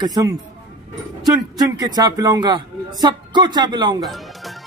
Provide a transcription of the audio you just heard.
कसम, चुन चुन के चाय पिलाऊंगा, सबको चाय पिलाऊंगा।